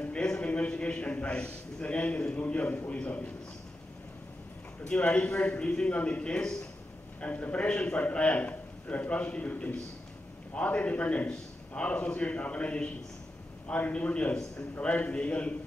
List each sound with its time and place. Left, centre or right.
0.0 s a man's voice: centre
4.8 s a man's voice: centre